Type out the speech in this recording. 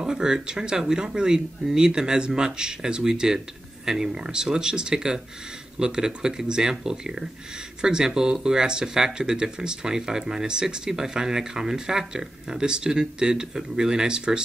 However, it turns out we don't really need them as much as we did anymore. So let's just take a look at a quick example here. For example, we were asked to factor the difference 25 minus 60 by finding a common factor. Now this student did a really nice first